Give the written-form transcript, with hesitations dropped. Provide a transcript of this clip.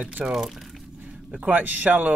Talk. They're quite shallow.